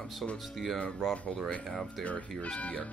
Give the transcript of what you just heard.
So that's the rod holder I have there. Here's the